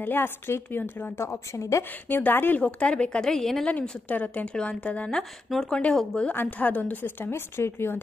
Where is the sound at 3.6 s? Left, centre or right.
Centre.